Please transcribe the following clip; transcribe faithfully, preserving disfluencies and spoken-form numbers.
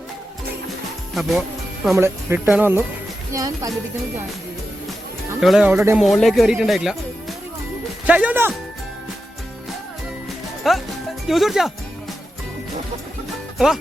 അപ്പോൾ നമ്മൾ റിട്ടേൺ വന്നു. ഞാൻ പകുതിക്ക് ജോയിൻ ചെയ്തു. ഇവിടെ ഓൾറെഡി മുകളിലേക്ക് കയറിയിട്ടുണ്ടായിട്ടില്ല. ഷൈജോണ്ടാ, ജ്യൂസ് കുടിച്ചാ? വാ.